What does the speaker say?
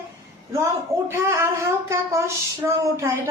রং ওঠা আর হালকা কষ রং ওঠা, এটা।